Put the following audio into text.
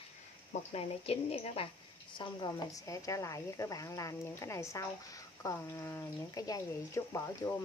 Mực này nó chín đi các bạn. Xong rồi mình sẽ trở lại với các bạn làm những cái này sau. Còn những cái gia vị chút bỏ vô.